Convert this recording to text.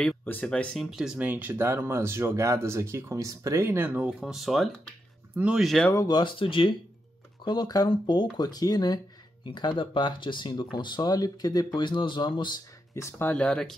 Você vai simplesmente dar umas jogadas aqui com spray, né, no console. No gel eu gosto de colocar um pouco aqui, né, em cada parte assim do console, porque depois nós vamos espalhar aqui.